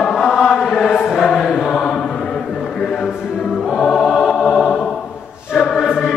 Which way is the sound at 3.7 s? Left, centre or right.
Centre.